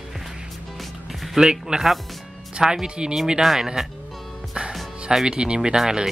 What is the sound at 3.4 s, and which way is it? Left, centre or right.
Speech, centre.